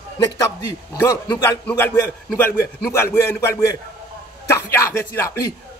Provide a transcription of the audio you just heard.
Nèg ki tap di gang, nou pral, nou pral bwè, nou pral bwè, nou pral bwè, nou pral bwè tafya avè Ti Lapli.